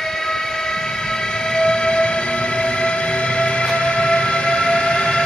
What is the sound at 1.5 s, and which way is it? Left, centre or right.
Train, left.